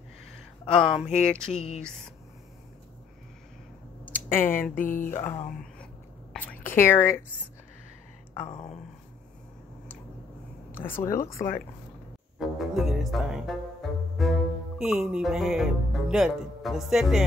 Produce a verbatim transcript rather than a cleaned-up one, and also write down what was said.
Um, head cheese and the um, carrots. Um, that's what it looks like. Look at this thing. He ain't even had nothing. But sit there.